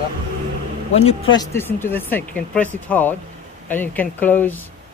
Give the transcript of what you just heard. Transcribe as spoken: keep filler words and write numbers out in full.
When you press this into the sink, you can press it hard and it can close.